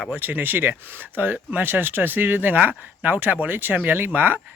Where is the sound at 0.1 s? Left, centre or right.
Right.